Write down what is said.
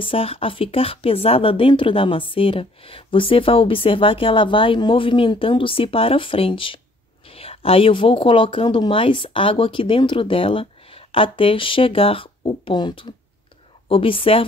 A ficar pesada dentro da masseira, você vai observar que ela vai movimentando-se para frente. Aí eu vou colocando mais água aqui dentro dela até chegar o ponto. Observa.